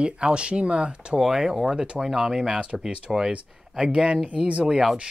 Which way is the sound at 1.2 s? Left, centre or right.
Centre.